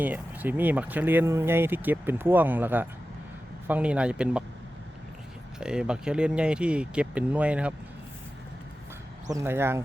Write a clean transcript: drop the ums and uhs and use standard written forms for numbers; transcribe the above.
สิมีบักเชเลียนใหญ่ที่เก็บเป็นพวงแล้วก็ ฝั่งนี้น่าจะเป็นบักเชเลียนใหญ่ที่เก็บเป็นหน่วยนะครับ คนละอย่าง